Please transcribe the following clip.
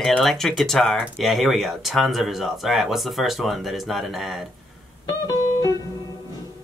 Electric guitar. Yeah, here we go. Tons of results. All right, what's the first one that is not an ad?